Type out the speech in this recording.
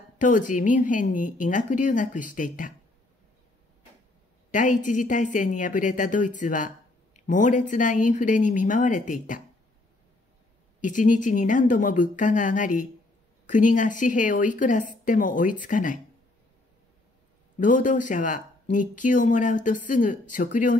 当時ミュンヘンに医学留学していた。第一次大戦に敗れたドイツは猛烈なインフレに見舞われていた。一日に何度も物価が上がり、国が紙幣をいくら吸っても追いつかない。労働者は日給をもらうとすぐ食料